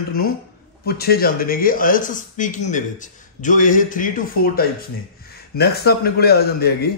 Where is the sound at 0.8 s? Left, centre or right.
Left.